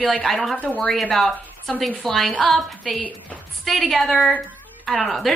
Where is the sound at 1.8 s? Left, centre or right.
Centre.